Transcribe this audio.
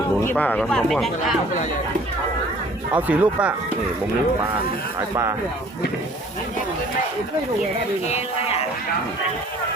หนุนป้าครับมะม่วง เอาสี่ลูกป้า นี่มุมนี้ปลาขายปลา โอเคเลยอ่ะ